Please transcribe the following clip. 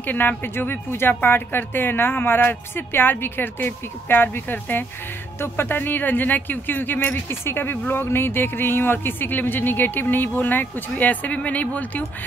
के नाम पे जो भी पूजा पाठ करते हैं ना, हमारा सिर्फ प्यार बिखेरते हैं, प्यार बिखेरते हैं। तो पता नहीं रंजना क्योंकि मैं भी किसी का भी ब्लॉग नहीं देख रही हूँ और किसी के लिए मुझे निगेटिव नहीं बोलना है, कुछ भी ऐसे भी मैं नहीं बोलती हूँ।